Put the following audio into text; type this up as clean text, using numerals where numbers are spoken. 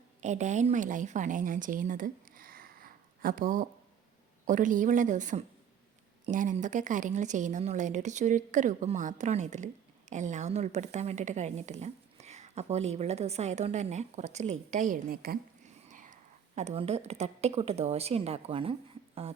A day in my ലൈഫാണ് ഞാൻ ചെയ്യുന്നത്. അപ്പോൾ ഒരു ലീവുള്ള ദിവസം ഞാൻ എന്തൊക്കെ കാര്യങ്ങൾ ചെയ്യുന്നു എന്നുള്ളതിന്റെ ഒരു ചുരുക്ക രൂപം മാത്രമാണ് ഇതിൽ. എല്ലാം ഒന്നും ഉൾപ്പെടുത്താൻ വേണ്ടിയിട്ട് കഴിഞ്ഞിട്ടില്ല. അപ്പോൾ ലീവുള്ള ദിവസം ആയതുകൊണ്ട് തന്നെ കുറച്ച് ലേറ്റായി എഴുന്നേക്കാൻ. അതുകൊണ്ട് ഒരു തട്ടിക്കൂട്ട് ദോശ ഉണ്ടാക്കുവാണ്.